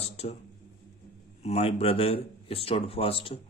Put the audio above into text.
My brother stood first.